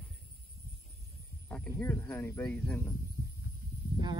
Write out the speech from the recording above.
I can hear the honeybees in the. All